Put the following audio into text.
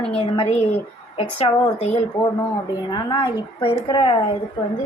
நீங்கள் இந்த மாதிரி எக்ஸ்ட்ராவாக ஒரு தையல் போடணும் அப்படின்னா இப்போ இருக்கிற இதுக்கு வந்து.